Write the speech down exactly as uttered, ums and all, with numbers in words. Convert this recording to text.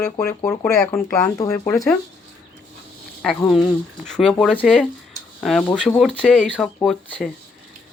করে করে করে এখন ক্লান্ত হয়ে পড়েছে, এখন শুয়ে পড়েছে, বসে পড়ছে, এইসব করছে।